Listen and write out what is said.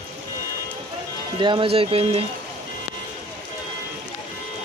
Damage అయిపోయింది.